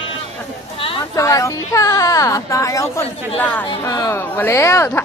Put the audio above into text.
สวัสดีค่ะ มาตายเอาคนขี้ลาย เออ มาแล้ว